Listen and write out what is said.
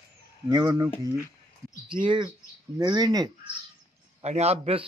निवडणूक ही जे नवीन आहेत आणि अभ्यास.